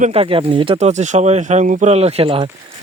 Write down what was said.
কাকে আপনি? এটা তো হচ্ছে সবাই স্বয়ং উপরওয়ালার খেলা হয়।